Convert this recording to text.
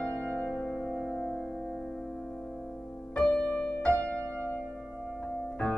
(no speech)